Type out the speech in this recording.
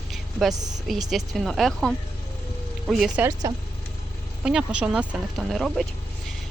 Без, естественно, ехо, УЗІ серця. Понятно, що у нас це ніхто не робить.